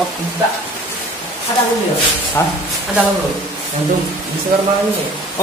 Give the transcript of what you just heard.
Tak. Ada lu ya? Hah? Ada lu. Untuk Biswakarma ini.